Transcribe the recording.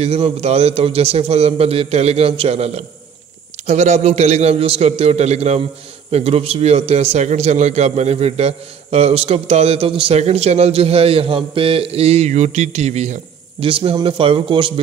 चीज़ें मैं बता देता हूँ। जैसे फॉर एग्जांपल ये टेलीग्राम चैनल है, अगर आप लोग टेलीग्राम यूज़ करते हो, टेलीग्राम में ग्रुप्स भी होते हैं। सेकंड चैनल का बेनिफिट है उसका बता देता हूँ। तो सेकंड चैनल जो है यहाँ पे EUT TV है, जिसमें हमने फाइवर कोर्स।